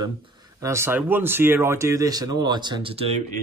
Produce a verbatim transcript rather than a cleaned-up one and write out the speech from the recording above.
And I say once a year I do this, and all I tend to do is